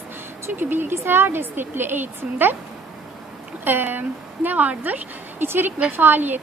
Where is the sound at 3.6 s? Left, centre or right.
Right.